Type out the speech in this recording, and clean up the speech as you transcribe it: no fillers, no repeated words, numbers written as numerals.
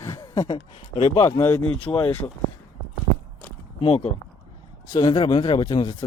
Рибак навіть не відчуває, що мокро. Все, не треба тягнути. Це.